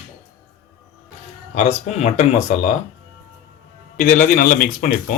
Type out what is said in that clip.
அரை spoon mutton masala. இது எல்லாத்தையும் நல்லா மிக்ஸ் பண்ணிப்போம்.